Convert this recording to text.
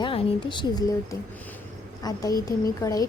आणि ते शिजले होते. आता इथे मी कढाई.